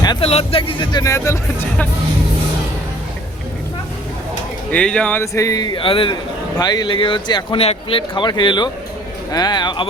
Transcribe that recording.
এত লজ্জা কিসের জন্য, এত লজ্জা? এই যে আমাদের সেই আমাদের ভাই লেগে হচ্ছে, এখনই এক প্লেট খাবার খেয়ে এলো। হ্যাঁ।